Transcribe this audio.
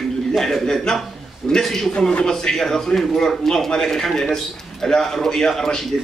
لله على بلادنا، والناس يشوفوا المنظومة الصحية الآخرين يقولوا اللهم لك الحمد على الرؤية الرشيدة.